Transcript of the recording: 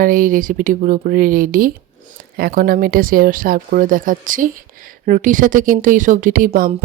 আর এই রেসিপিটি পুরোপুরি রেডি। এখন আমি এটা সার্ভ করে দেখাচ্ছি। রুটির সাথে কিন্তু এই সবজিটি বাম্পার।